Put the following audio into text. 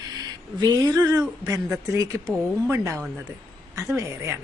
വേറൊരു ബന്ധത്തിലേക്ക് പോകുമ്പോൾ ഉണ്ടാവുന്നത് അത് വേറെയാണ്.